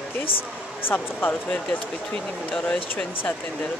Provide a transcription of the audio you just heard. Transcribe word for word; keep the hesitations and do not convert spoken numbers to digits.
სამწუხაროდ ვერ გეტყვით ვინ, იმიტომ რომ ეს ჩვენი სატენდერო.